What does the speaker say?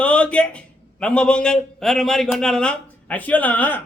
Okay, நம்ம பொங்கல் வேற மாதிரி கொண்டாடலாம். ஆக்சுவலா.